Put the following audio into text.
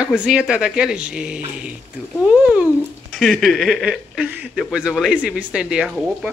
A cozinha tá daquele jeito. Depois eu vou lá em cima estender a roupa.